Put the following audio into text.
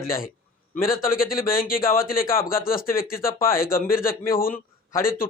आहे. मिरज तालुक्यातील बेळंकी गावातील एका अपघातग्रस्त व्यक्तीचा पाय गंभीर जखमी होऊन हाडे तुटली.